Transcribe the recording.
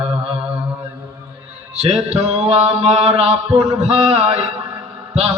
সে তো আমার আপন ভাই।